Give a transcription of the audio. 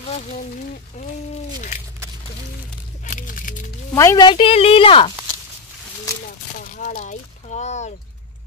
वहीं बैठी है लीला। लीला पहाड़ आई पहाड़।